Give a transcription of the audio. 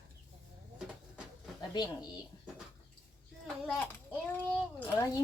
ไปเบ่งอีก แม่ เออ.